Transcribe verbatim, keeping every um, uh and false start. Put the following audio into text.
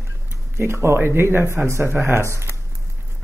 یک قاعده در فلسفه هست.